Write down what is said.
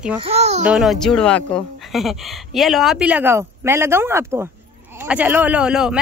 हूँ दोनों जुड़वा को। ये लो, आप भी लगाओ, मैं लगाऊं आपको? अच्छा लो लो लो, मैं।